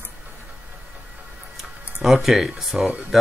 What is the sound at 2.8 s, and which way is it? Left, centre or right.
Speech, right.